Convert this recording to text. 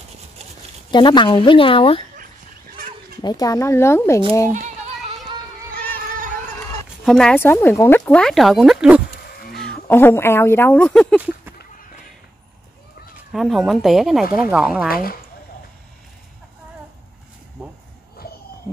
Cho nó bằng với nhau á, để cho nó lớn bề ngang. Hôm nay ở xóm mình con nít quá trời con nít luôn, ồn ào gì đâu luôn. Anh Hùng anh tỉa cái này cho nó gọn lại.